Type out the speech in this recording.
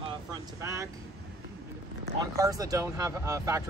front to back. On cars that don't have factory